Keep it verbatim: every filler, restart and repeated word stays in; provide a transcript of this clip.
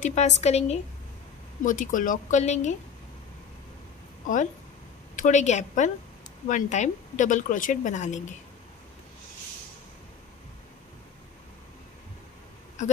पास करेंगे, मोती को लॉक कर लेंगे और थोड़े गैप पर one time double crochet बना लेंगे। अगर।